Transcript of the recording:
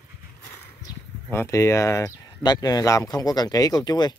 Đó, thì đất làm không có cần kỹ cô chú ơi.